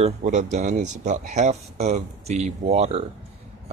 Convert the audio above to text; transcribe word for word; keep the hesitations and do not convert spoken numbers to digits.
What I've done is about half of the water.